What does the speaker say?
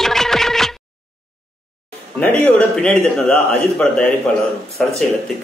நடிகையோட பின்னாடி தட்டினதா அஜித் பட தயாரிப்பாளர் சர்ச்சையில.